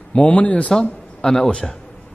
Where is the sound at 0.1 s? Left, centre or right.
Left.